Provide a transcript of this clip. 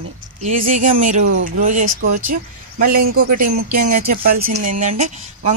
ఈజీగా మీరు గ్రో చేసుకోవచ్చు. మళ్ళీ ఇంకొకటి ముఖ్యంగా చెప్పాల్సింది ఏంటంటే